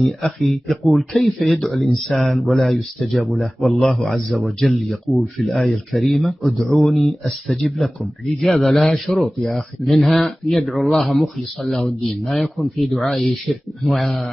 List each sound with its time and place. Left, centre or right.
0.4 s speech: centre